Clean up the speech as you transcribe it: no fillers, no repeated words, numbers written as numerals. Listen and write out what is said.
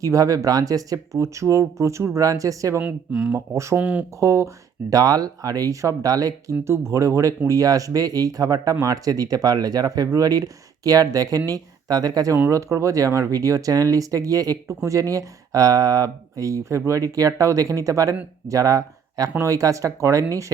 কীভাবে ব্রাঞ্চ এসছে, প্রচুর প্রচুর ব্রাঞ্চ এসছে এবং অসংখ্য ডাল, আর এই সব ডালে কিন্তু ভরে ভরে কুঁড়িয়ে আসবে এই খাবারটা মার্চে দিতে পারলে। যারা ফেব্রুয়ারির কেয়ার দেখেননি তাদের কাছে অনুরোধ করব যে আমার ভিডিও চ্যানেল লিস্টে গিয়ে একটু খুঁজে নিয়ে এই ফেব্রুয়ারির কেয়ারটাও দেখে নিতে পারেন। যারা এখনও এই কাজটা করেননি।